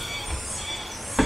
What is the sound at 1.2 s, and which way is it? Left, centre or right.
Train, centre.